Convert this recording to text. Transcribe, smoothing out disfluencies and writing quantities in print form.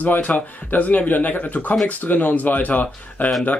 So weiter. Da sind ja wieder Neptune Comics drin und so weiter. Da